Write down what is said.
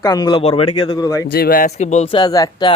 কানগুলো বড় ভাই, এটা কি এত ভাই? জি ভাই, আজকে বলছে আজ একটা।